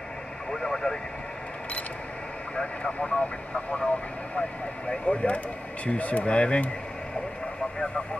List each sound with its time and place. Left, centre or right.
0.5 s vehicle: centre
2.5 s speech: centre